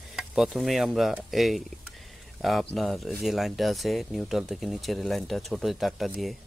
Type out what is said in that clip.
প্রথমেই আমরা এই আপনার যে লাইনটা আছে নিউট্রাল থেকে নিচের লাইনটা ছোট তারটা দিয়ে।